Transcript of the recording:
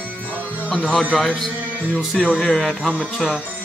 on the hard drives. And you'll see over here at how much